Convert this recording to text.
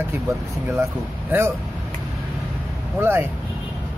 Lagi buat single lagu. Ayo mulai.